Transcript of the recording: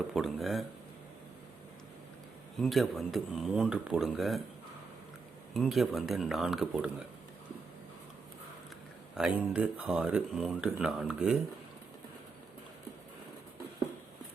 போடுங்க. இங்கே வந்து 3 போடுங்க. இங்கே வந்து 4 போடுங்க. 5 6 3 4.